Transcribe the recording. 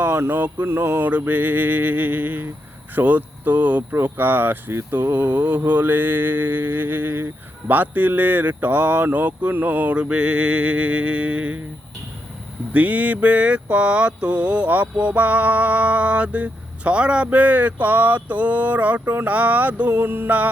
টনক নড়বে, সত্য প্রকাশিত হলে বাতিলের টনক নড়বে। দিবে কত অপবাদ, ছড়াবে কত রটনা দুর্নাম।